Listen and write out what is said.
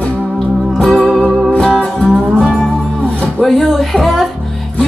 Well, your head, you.